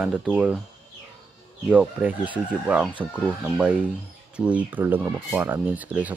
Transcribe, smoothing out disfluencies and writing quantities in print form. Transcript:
បានទទួលយកព្រះយេស៊ូវជាព្រះអង្គសង្គ្រោះដើម្បីជួយព្រលឹងរបស់គាត់ឲ្យមានសេចក្តីសុខ។